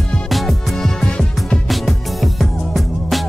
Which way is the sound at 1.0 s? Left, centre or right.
Centre.